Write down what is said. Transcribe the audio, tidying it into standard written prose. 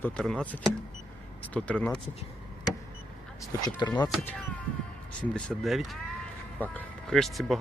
113, 113, 114, 79. Так, по кришці багато.